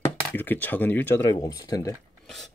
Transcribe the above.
이렇게 작은 일자 드라이버 없을 텐데.